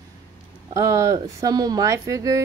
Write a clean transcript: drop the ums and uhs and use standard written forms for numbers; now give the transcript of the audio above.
Some of my figures.